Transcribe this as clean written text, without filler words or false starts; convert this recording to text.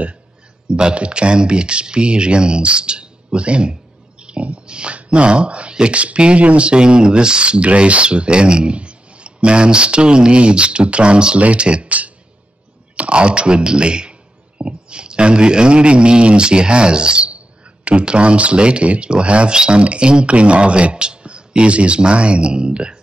but it can be experienced within. Now, experiencing this grace within, man still needs to translate it outwardly. And the only means he has to translate it or have some inkling of it is his mind.